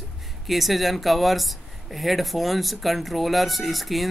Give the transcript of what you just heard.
Cases and covers, headphones, controllers, screen।